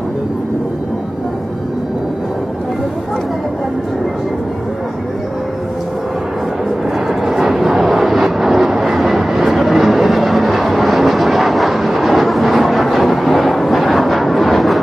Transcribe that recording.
(no speech)